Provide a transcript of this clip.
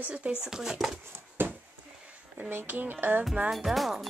This is basically the making of my doll.